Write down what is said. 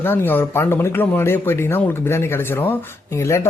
நீங்கள் ஒரு 12 மணிக்குள்ள முன்னாடியே போயிட்டீங்கன்னா உங்களுக்கு பிரியாணி கிடச்சிரும். நீங்கள் லேட்டாக.